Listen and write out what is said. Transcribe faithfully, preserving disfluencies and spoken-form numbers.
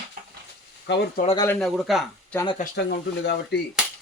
Cover తొడగాలన్నా కూడా చాలా కష్టంగా ఉంటుంది కాబట్టి.